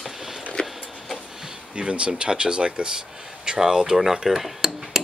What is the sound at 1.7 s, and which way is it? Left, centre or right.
Speech, right.